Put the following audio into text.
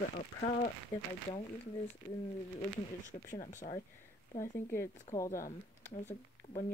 If I don't link this in the link in the description, I'm sorry. But I think it's called, it was like 1 year.